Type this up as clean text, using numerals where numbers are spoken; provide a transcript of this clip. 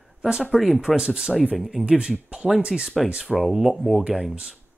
That's a pretty impressive saving and gives you plenty space for a lot more games.